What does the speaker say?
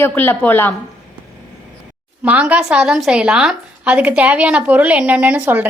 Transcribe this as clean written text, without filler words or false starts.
வீடியோக்குள்ளே போகலாம். மாங்காய் சாதம் செய்யலாம். அதுக்கு தேவையான பொருள் என்னென்னு சொல்கிறேன்.